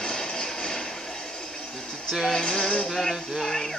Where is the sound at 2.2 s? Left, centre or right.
Centre.